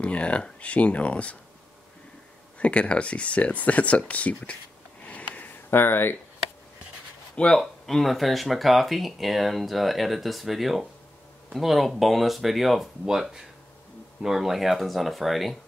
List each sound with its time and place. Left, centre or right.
0.0 s speech: left
2.6 s speech: left
5.0 s a sound: left
5.7 s speech: left
7.6 s speech: centre